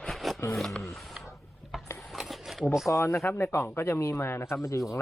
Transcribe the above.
อุปกรณ์นะครับ ในกล่องก็จะมีมานะครับ มันจะอยู่ข้าง